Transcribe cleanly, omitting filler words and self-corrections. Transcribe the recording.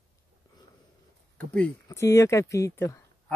Capito? Sì, ho capito.